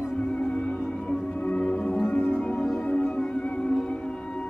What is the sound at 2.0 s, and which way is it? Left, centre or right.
Music, left.